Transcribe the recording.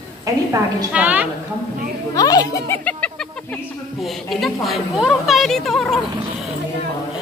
Any baggage found unaccompanied will be removed. Please report any finding Urong tayo dito, urong.